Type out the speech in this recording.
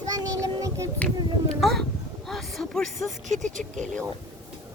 Ben elimle götürürüm onu. Ah, sabırsız kedicik geliyor.